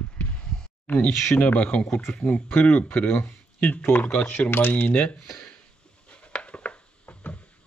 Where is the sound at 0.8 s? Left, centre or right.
Left.